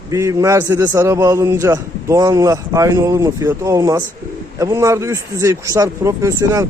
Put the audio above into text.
Bir Mercedes araba alınca Doğan'la aynı olur mu fiyatı? Olmaz. Bunlar da üst düzey kuşlar, profesyonel.